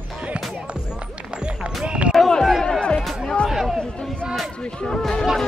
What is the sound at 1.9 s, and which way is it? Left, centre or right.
Run, right.